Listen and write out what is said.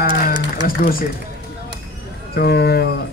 Alas 12. So,